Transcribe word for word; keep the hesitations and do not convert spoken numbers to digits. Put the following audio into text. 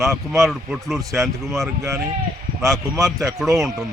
నా కుమారుడు పొట్లూరు శాంతికుమార్కి కానీ, నా కుమార్తె ఎక్కడో ఉంటుంది.